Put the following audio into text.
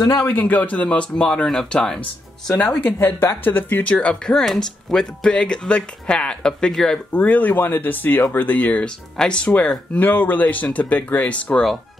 So now we can go to the most modern of times. So now we can head back to the future of current with Big the Cat, a figure I've really wanted to see over the years. I swear, no relation to Big Gray Squirrel.